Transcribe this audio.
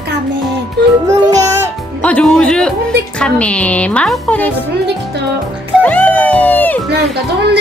あ、上手。カメマルコです。飛んできた。なんか飛んで。